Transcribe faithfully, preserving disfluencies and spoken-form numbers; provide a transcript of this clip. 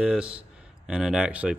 This, and it actually